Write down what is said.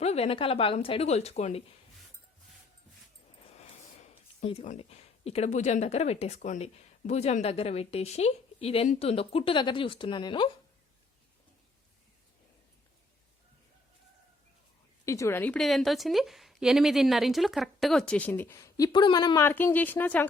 ఇప్పుడు వెనకాల భాగం సైడ్ కొలుచుకోండి. ఇదిగోండి, ఇక్కడ భుజం దగ్గర పెట్టేసుకోండి. భుజం దగ్గర పెట్టేసి ఇది ఎంత ఉందో కుట్టు దగ్గర చూస్తున్నా నేను. ఇది చూడండి, ఇప్పుడు ఇది ఎంత వచ్చింది, 8.5 ఇంచులు కరెక్ట్గా వచ్చేసింది. ఇప్పుడు మనం మార్కింగ్ చేసిన చంక